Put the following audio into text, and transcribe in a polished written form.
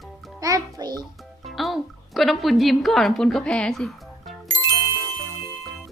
ได้ฟรี เอ้า ก็น้องปุณยิ้มก่อนน้องปุณก็แพ้สิ